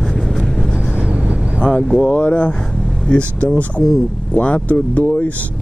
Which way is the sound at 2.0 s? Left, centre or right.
Left.